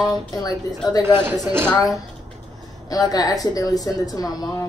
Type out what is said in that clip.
And like this other girl at the same time, and like I accidentally sent it to my mom.